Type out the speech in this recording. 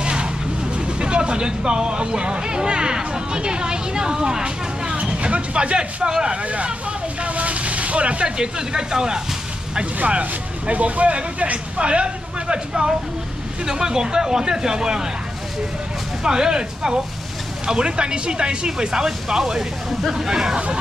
你多少钱100块啊？有啊。有啦，已经来伊拢看。还讲100这100好啦，来啦。好啦，再一个做就该走啦，还100啦，还五块来讲这100了，这两尾个100块，这两尾五块，哇，这听无人来。100了，100块。啊，无你等你死，等你死，卖三尾100块。